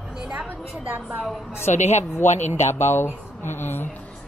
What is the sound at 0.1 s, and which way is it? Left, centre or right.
Speech, centre.